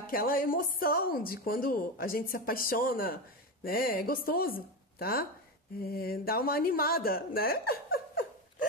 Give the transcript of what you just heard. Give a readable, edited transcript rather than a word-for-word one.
Aquela emoção de quando a gente se apaixona, né? É gostoso, tá? Dá uma animada, né?